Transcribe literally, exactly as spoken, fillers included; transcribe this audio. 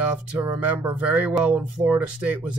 to remember very well when Florida State was